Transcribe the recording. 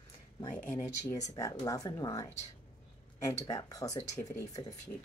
My energy is about love and light and about positivity for the future.